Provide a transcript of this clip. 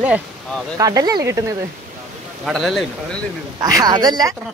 അല്ലേ? കടലല്ലേ കിട്ടുന്നത്? കടലല്ലേ? അതല്ല.